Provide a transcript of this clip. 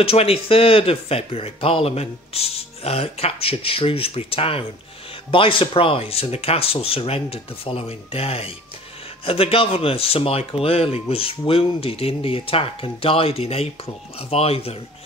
The 23rd of February, Parliament captured Shrewsbury town by surprise, and the castle surrendered the following day. The governor, Sir Michael Earley, was wounded in the attack and died in April of either